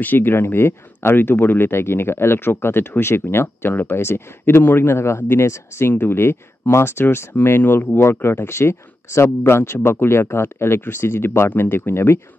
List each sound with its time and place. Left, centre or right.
0.0 s speech: left